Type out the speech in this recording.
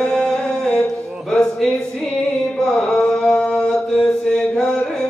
बस इसी बात से घर।